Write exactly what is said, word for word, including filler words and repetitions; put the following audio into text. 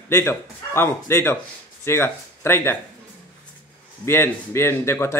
Listo, vamos, listo. Siga, treinta. Bien, bien, de costa.